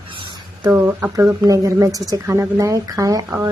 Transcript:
तो आप लोग अपने घर में अच्छे अच्छे खाना बनाएं, खाएं और।